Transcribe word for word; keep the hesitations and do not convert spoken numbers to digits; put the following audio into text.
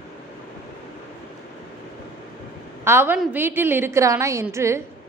அவன் வீட்டில் இருக்கிறானா என்று.